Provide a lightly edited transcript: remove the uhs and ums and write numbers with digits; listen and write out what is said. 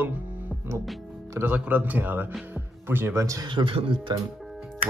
No teraz akurat nie, ale później będzie robiony ten.